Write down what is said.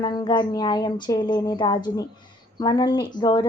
న్యాయం చేయలేని రాజుని మనల్ని.